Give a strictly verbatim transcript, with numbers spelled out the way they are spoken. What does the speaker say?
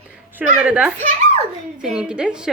Şuralara da Seninki de.